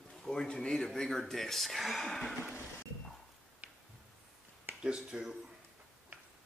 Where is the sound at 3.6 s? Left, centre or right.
Right.